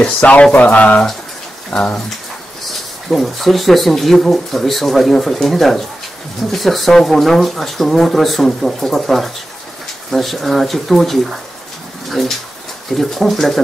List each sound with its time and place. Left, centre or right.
0.0 s speech: left
1.7 s speech: centre
3.1 s speech: centre